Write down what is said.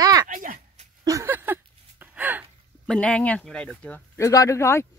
Bình an nha. Nhiêu đây được chưa? Được rồi, được rồi.